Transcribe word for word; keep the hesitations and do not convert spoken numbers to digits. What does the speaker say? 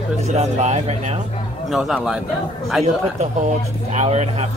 Is it on live right now? No, it's not live though. I just You'll put the whole hour and a half.